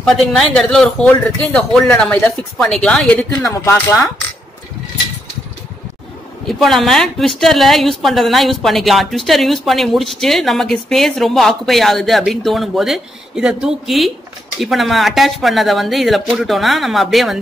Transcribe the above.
பாத்தீங்கன்னா இந்த இடத்துல ஒரு ஹோல் இருக்கு. இந்த ஹோல்ல நம்ம இதை ஃபிக்ஸ் பண்ணிக்கலாம். எதுக்குன்னு நம்ம பார்க்கலாம். இப்போ நம்ம ட்விஸ்டர்ல யூஸ் பண்றதுனா யூஸ் பண்ணிக்கலாம். ட்விஸ்டர் யூஸ் பண்ணி முடிச்சுட்டு நமக்கு ஸ்பேஸ் ரொம்ப ஆக்குபை ஆகுது அப்படின்னு தோணும் போது இதை தூக்கி இப்போ நம்ம அட்டாச் பண்ணதை வந்து இதுல போட்டுட்டோம்னா நம்ம அப்படியே வந்து.